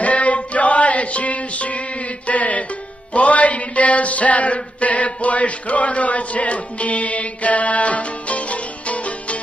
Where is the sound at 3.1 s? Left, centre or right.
Left.